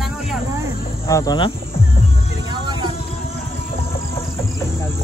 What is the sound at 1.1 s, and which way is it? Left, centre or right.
Speech, centre.